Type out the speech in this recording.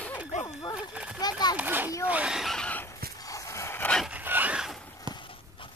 Fais ta vidéo.